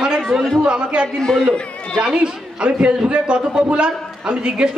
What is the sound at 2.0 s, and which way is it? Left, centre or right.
A man's voice, right.